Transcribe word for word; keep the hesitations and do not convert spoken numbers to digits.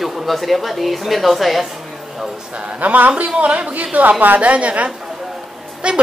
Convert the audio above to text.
Cukur nggak usah di apa, di semir nggak usah ya? Nggak usah. Nama Amri mau orangnya begitu, apa adanya kan. Tapi.